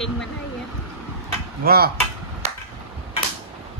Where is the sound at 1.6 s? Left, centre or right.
Right.